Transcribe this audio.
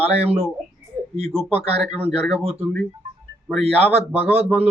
ఆలయంలో ఈ గొప్ప కార్యక్రమం జరగబోతుంది. మరి యావత్ భగవద్బంధు.